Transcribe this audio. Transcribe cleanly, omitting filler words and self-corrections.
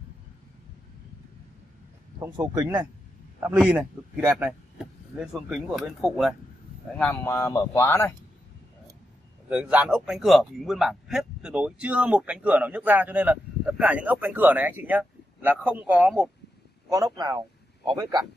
Thông số kính này, táp ly này, cực kỳ đẹp này. Lên xuống kính của bên phụ này. Đấy, ngàm mở khóa này. Rồi dàn ốc cánh cửa thì nguyên bản hết tuyệt đối, chưa một cánh cửa nào nhấc ra, cho nên là tất cả những ốc cánh cửa này anh chị nhá, là không có một con ốc nào có vết cả.